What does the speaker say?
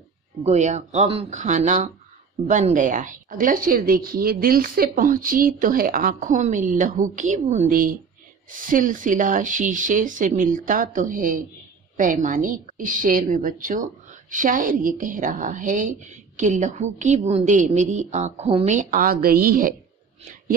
गोया गम खाना बन गया है। अगला शेर देखिए, दिल से पहुंची तो है आंखों में लहू की बूंदें, सिलसिला शीशे से मिलता तो है पैमाने। इस शेर में बच्चों शायर ये कह रहा है कि लहू की बूंदें मेरी आंखों में आ गई है।